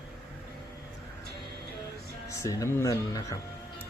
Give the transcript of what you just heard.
สีน้ำเงินนะครับ